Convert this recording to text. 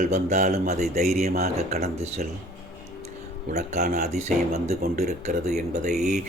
வந்தாலும் அதை தைரியமாக கடந்து செல். உனக்கான அதிசயம் வந்து கொண்டிருக்கிறது என்பதை.